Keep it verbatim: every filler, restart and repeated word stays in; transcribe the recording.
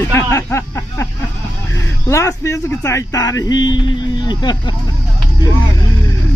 Last page ki chai tar hi.